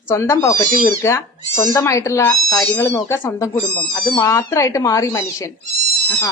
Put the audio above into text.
സ്വന്തം പോക്കറ്റ് വീർക്കുക, സ്വന്തമായിട്ടുള്ള കാര്യങ്ങൾ നോക്കുക, സ്വന്തം കുടുംബം, അത് മാത്രമായിട്ട് മാറി മനുഷ്യൻ.